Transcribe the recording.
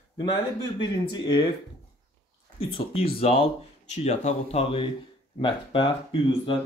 Deməli, bu birinci ev 3, bir zal, 2 yataq otağı, mətbəx, bir üzdə.